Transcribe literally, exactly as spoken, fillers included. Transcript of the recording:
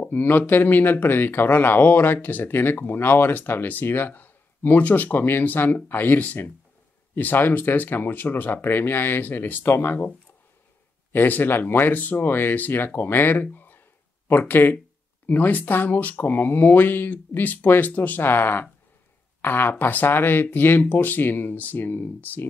No termina el predicador a la hora que se tiene como una hora establecida, muchos comienzan a irse. Y saben ustedes que a muchos los apremia es el estómago, es el almuerzo, es ir a comer, porque no estamos como muy dispuestos a, a pasar tiempo sin, sin, sin